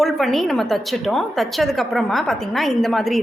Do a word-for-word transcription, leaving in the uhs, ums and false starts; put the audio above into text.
Fold பண்ணி நம்ம தச்சிட்டோம். தச்சதுக்கப்புறமா பார்த்திங்கன்னா இந்த மாதிரி.